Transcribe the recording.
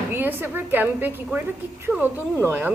BSF এর ক্যাম্পে কি করে, এটা কিচ্ছু নতুন নয়।